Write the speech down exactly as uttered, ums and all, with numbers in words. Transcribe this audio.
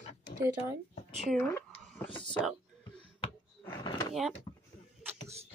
Did I too? So, yep.